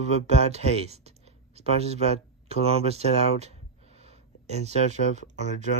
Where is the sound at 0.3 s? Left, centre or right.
Centre.